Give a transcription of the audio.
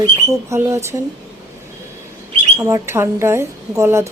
খুব ভালো আছেন। আমার ঠান্ডায় গলা।